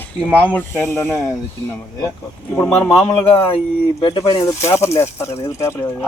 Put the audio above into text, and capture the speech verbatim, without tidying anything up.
ఈ మామూలు ట్రైన్లోనే తెచ్చినాం అది. ఇప్పుడు మనం మామూలుగా ఈ బెడ్ పైన ఏదో పేపర్లు వేస్తారు కదా, ఏదో పేపర్.